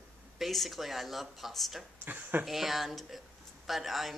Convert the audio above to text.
Basically, I love pasta, but